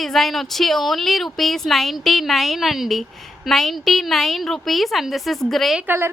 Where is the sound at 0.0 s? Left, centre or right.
Centre.